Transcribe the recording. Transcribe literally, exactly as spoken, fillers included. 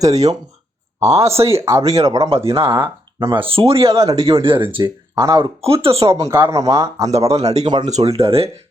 தெரியும், ஆசை அப்படிங்கிற படம் பார்த்தீங்கன்னா நம்ம சூர்யா தான் நடிக்க வேண்டியதாக இருந்துச்சு. ஆனால் அவர் கூச்ச சோபம் காரணமாக அந்த படம் நடிக்க மாட்டேன்னு சொல்லிட்டாரு.